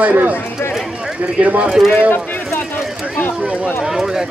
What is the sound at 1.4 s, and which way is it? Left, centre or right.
Speech, right.